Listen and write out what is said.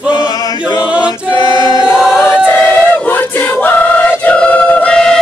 Yote. Wote, wote wajue.